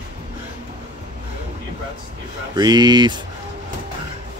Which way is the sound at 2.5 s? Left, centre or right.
Centre.